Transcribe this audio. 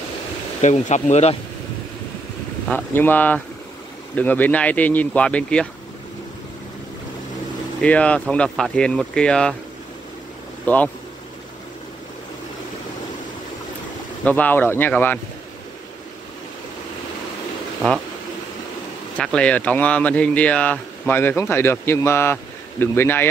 Trời cũng sắp mưa rồi. Đó, nhưng mà đứng ở bên này thì nhìn qua bên kia thì Thông đã phát hiện một cái tổ ong nó vào đó nha các bạn. Đó. Chắc là ở trong màn hình thì mọi người không thấy được, nhưng mà đứng bên này.